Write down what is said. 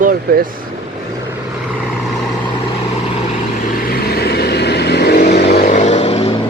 Golpes.